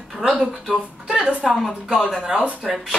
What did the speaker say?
Produktów, które dostałam od Golden Rose, które